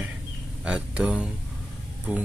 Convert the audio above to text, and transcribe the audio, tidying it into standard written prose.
Atau.